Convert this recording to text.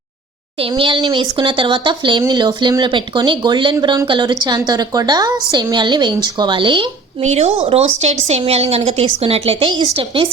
సేమియాల్ని వేసుకున్న తర్వాత ఫ్లేమ్ని లో ఫ్లేమ్లో పెట్టుకొని golden brown colour వచ్చేంత వరకు కూడా సేమియాల్ని వేయించుకోవాలి. మీరు రోస్టెడ్ సేమియాల్ని కనుక తీసుకున్నట్లయితే ఈ స్టెప్ని